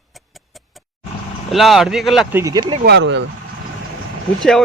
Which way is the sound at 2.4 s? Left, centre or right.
Centre.